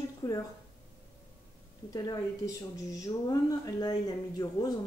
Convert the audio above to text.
De couleur. Tout à l'heure, il était sur du jaune. Là, il a mis du rose. On